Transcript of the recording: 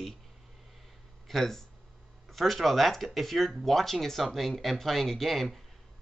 Because first of all, that's if you're watching something and playing a game,